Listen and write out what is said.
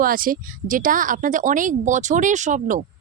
আছে, যেটা আপনাদের অনেক বছরের স্বপ্ন।